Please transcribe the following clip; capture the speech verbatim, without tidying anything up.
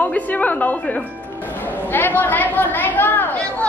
나오기 싫으면 나오세요. Let's go, let's go, let's go!